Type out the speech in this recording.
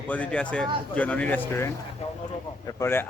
অপোজিটে আছে জননী রেস্টুরেন্ট, এরপরে।